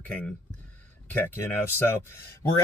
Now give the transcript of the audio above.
King kick, you know. So we're